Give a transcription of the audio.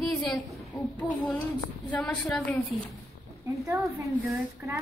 Dizendo: o povo unido jamais será vencido. Então a vendedora de cravos.